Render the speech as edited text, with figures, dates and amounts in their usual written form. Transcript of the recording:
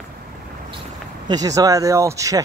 This is where they all check.